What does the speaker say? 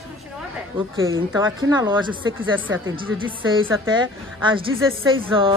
Continua aberto. Ok, então aqui na loja, se você quiser ser atendido, de 6 até às 16 horas.